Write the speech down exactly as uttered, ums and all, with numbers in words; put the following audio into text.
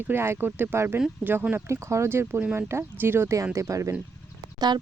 করে আয় করতে পারবেন যখন আপনি খরচের পরিমাণটা জিরোতে আনতে পারবেন। তার।